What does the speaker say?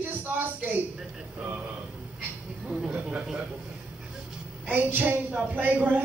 Just start skating. Ain't changed our playground.